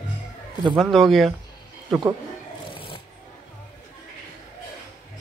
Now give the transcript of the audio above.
ये तो बंद हो गया, रुको।